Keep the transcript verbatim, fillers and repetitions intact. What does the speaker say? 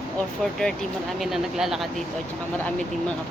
Or four thirty, marami na naglalakad dito. At saka marami ding mga